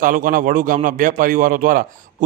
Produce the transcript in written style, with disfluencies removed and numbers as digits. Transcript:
તાલુકાના વડુ ગામના બે પરિવારો દ્વારા.